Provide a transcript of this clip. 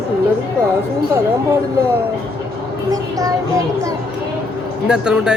പിള്ളേർക്ക് കാശൊന്നും തരാൻ പാടില്ല. ഇന്ന് എത്ര മിഠായി?